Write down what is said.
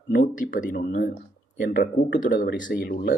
111 என்ற கூட்டுத்தொடர் வரிசையில் உள்ள.